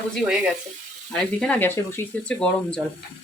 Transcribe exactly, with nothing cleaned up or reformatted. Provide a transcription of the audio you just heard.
বুঝি হয়ে গেছে। আরেকদিকে না গ্যাসে বসিয়েছি হচ্ছে গরম জল।